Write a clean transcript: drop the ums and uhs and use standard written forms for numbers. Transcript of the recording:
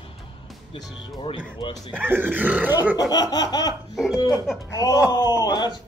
This is already the worst thing. Oh, that's